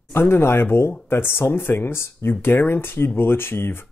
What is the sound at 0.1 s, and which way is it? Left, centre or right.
Speech, left.